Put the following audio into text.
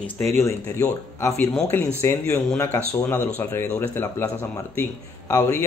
Ministerio de Interior afirmó que el incendio en una casona de los alrededores de la Plaza San Martín habría